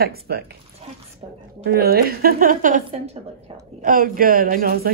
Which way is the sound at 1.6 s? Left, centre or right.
Right.